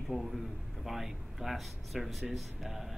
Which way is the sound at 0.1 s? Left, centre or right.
Centre.